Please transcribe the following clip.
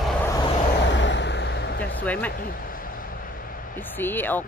จะสวยไหม เป็นสีออก